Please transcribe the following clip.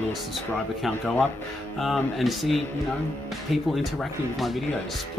Little subscriber count go up and see, you know, people interacting with my videos.